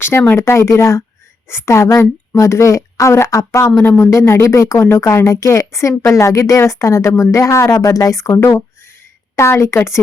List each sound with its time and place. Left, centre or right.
0.3 s speech: left